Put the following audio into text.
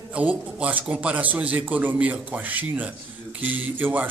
As comparações de economia com a China, que eu acho.